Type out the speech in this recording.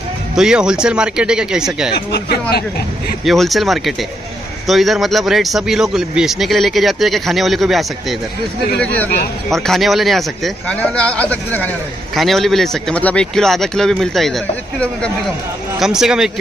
तो ये wholesale market है क्या, कैसा क्या है? होलसेल मार्केट है. ये होलसेल मार्केट है, तो इधर मतलब रेट सभी लोग बेचने के लिए लेके जाते हैं कि खाने वाले को भी आ सकते हैं इधर? बेचने के लिए जाते हैं. और खाने वाले नहीं आ सकते? खाने वाले आ सकते हैं, खाने वाले. खाने वाले भी ले सकते हैं, मतलब 1 किलो, आधा किलो भी मिलता है इधर? 1 किलो में कम से कम. कम से कम 1.